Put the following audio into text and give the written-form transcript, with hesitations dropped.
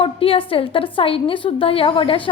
मोठी असेल तर साईडने सुद्धा या वड्या.